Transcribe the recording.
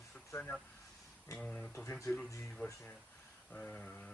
Doświadczenia, to więcej ludzi właśnie.